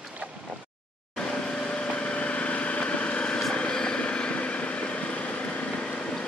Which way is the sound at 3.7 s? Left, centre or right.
Left.